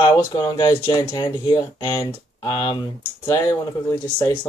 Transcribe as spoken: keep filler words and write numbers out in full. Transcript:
Alright, what's going on, guys? Jan Tander here, and um, today I want to quickly just say something.